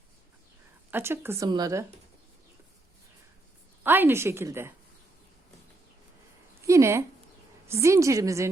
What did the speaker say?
Açık kısımları aynı şekilde. Yine zincirimizin